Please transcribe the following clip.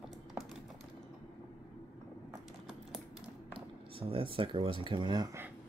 So that sucker wasn't coming out.